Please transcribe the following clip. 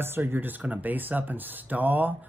You're just going to base up and stall.